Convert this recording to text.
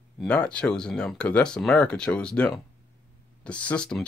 Not chosen them, because that's America chose them. The system.